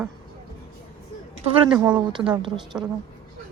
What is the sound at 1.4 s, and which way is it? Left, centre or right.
Speech, centre.